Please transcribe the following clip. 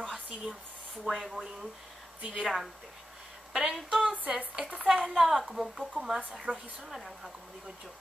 Rojo así bien fuego, bien vibrante. Pero entonces, este se deslava como un poco más rojizo naranja, como digo yo.